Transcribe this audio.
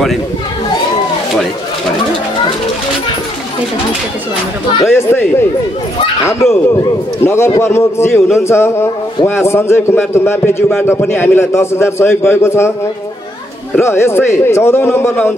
र यस्तै हाम्रो नगर प्रमुखजी हुनुहुन्छ, उहाँ सञ्जय कुमार तुम्बापेज्यूबाट पनि हामीलाई 10,000 सहयोग भएको छ। र यस्तै 14औं नम्बरमा।